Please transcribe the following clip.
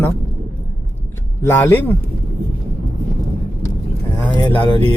No? Lalim. Ayan, lalo dito.